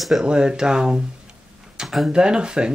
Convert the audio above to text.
Bit laid down. And then I think